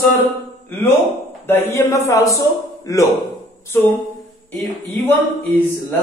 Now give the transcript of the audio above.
Are low, the EMF also low. So E1 is less.